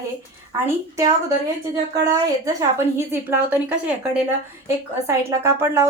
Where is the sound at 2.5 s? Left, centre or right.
Centre.